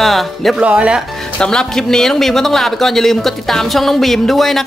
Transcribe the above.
เรียบร้อยแล้วสำหรับคลิปนี้น้องบีมก็ต้องลาไปก่อนอย่าลืมกดติดตามช่องน้องบีมด้วยนะ